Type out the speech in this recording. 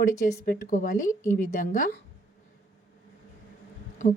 పొడి చేసి పెట్టుకోవాలి ఈ విధంగా.